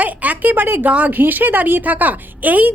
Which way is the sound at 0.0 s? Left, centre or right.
Right.